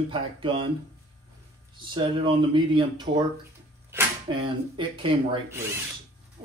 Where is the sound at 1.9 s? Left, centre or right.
Centre.